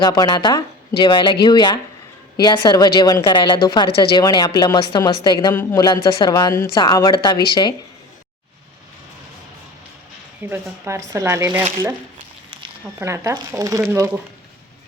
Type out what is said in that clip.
आपण आता जेवायला घेऊया. या सर्व जेवण करायला. दुपारचं जेवण आहे आपलं मस्त मस्त एकदम, मुलांचा सर्वांचा आवडता विषय. हे बघा, पार्सल आलेलं आहे आपलं. आपण आता उघडून बघू.